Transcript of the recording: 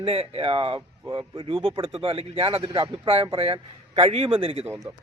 എന്നെ രൂപപ്പെടുത്തുന്നു, അല്ലെങ്കിൽ ഞാൻ അതിനൊരു അഭിപ്രായം പറയാൻ കഴിയുമെന്ന് എനിക്ക് തോന്നുന്നു.